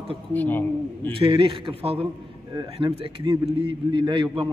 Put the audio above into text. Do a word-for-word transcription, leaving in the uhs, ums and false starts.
وتاريخك الفاضل، إحنا متأكدين باللي باللي لا يظلم.